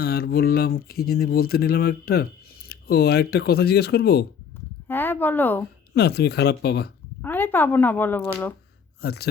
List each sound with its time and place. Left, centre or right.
0.0 s speech: left
4.9 s speech: centre
5.9 s speech: left
7.2 s speech: centre
9.0 s speech: left